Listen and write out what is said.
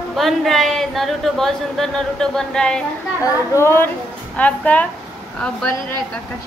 बन रहा है नारुतो, बहुत सुंदर नारुतो बन रहा है। रोहन आपका बन रहा है काकाशी।